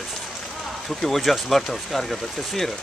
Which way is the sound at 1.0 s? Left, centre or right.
Centre.